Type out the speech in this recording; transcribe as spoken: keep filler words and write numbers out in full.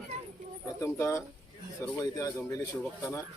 प्रथमतः सर्व इथे आज जमलेले शिवभक्तांना.